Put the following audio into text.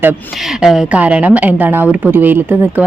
കാരണം എന്താണ്, ആ ഒരു പൊരിവെയിലത്ത് നിൽക്കുക.